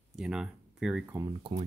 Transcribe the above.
You know, very common coin.